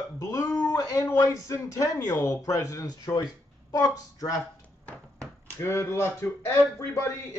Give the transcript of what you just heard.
Blue and White Centennial President's Choice Box Draft. Good luck to everybody.